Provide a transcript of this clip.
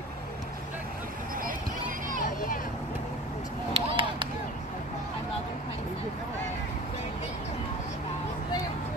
I love.